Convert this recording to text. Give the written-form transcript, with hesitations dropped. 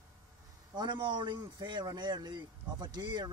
On a morning fair and early of a dear.